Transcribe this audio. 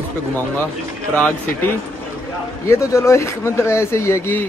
पे घुमाऊंगा प्राग सिटी। ये तो चलो एक मतलब ऐसे ही है कि।